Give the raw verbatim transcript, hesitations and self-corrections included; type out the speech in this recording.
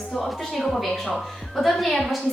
Optycznie go powiększą. Podobnie jak właśnie.